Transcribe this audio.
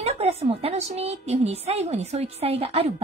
のクラスもお楽しみっていうふうに最後にそういう記載がある場